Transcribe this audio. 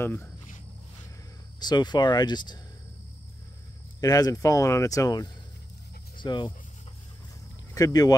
So far, it hasn't fallen on its own. So it could be a while.